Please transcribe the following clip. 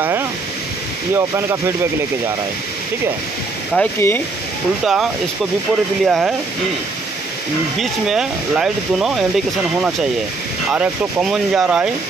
है, ये ओपन का फीडबैक लेके जा रहा है, ठीक है। काहे कि उल्टा इसको विपरीत लिया है कि बीच में लाइट दोनों इंडिकेशन होना चाहिए। और एक तो कॉमन जा रहा है।